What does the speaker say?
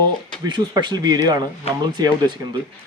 Vishu special video ആണ് നമ്മളും ചെയ്യാൻ ഉദ്ദേശിക്കുന്നത്.